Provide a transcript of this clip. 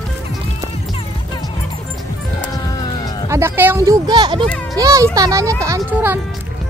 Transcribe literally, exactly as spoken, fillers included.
Ada keong juga. Aduh, ya istananya kehancuran.